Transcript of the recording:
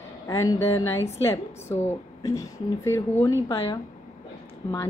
And then I slept. So फिर हो नहीं पाया। माँ।